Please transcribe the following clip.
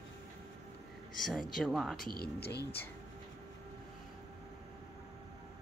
So gelati indeed.